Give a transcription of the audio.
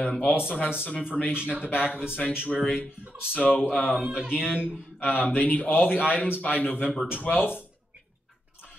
Also has some information at the back of the sanctuary. So again, they need all the items by November 12th.